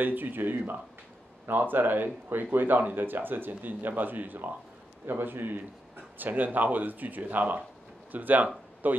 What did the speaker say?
拒绝域嘛，然后再来回归到你的假设检定，要不要去什么？要不要去承认它或者是拒绝它嘛？是不是这样？都。